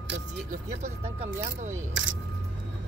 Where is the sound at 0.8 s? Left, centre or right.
Right.